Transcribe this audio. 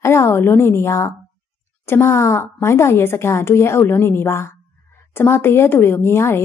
အဲ့ဒါကိုလွန်းနေနေကကျမမိုင်းတာရဲစခန်းဒုရဲအုပ်လွန်းနေနေပါ။ကျမသေတဲ့သူတွေကိုမြင်ရတယ်။